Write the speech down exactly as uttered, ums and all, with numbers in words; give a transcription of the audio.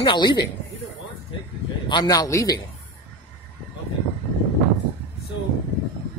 I'm not leaving. You don't want to take the jail. I'm not leaving. Okay. So.